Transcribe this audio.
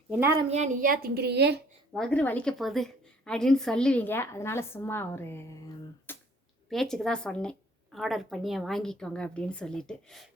என்ன ரம்யா நீயா திங்கிறியே, வகுறு வலிக்க போகுது அப்படின்னு சொல்லுவீங்க. அதனால் சும்மா ஒரு பேச்சுக்கு தான் சொன்னேன், ஆர்டர் பண்ணி வாங்கிக்கோங்க அப்படின்னு சொல்லிட்டு.